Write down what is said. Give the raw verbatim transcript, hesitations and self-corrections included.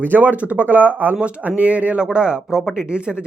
విజయవాడ చుట్టుపక్కల ఆల్మోస్ట్ అన్ని ఏరియాలో కూడా ప్రాపర్టీ డీల్స్ అయితే.